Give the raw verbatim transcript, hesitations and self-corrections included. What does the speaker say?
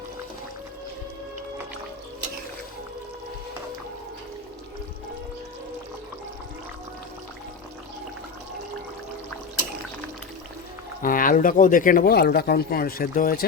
আলুটাকেও দেখে নেবো, আলুটা কেমন সেদ্ধ হয়েছে।